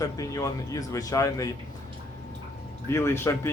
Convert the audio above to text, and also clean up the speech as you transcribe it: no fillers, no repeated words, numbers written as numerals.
Шампіньйон і звичайний білий шампіньйон.